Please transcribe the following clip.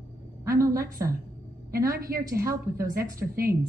I'm Alexa, and I'm here to help with those extra things.